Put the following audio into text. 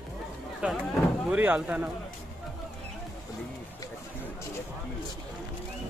बुरी हालत है ना।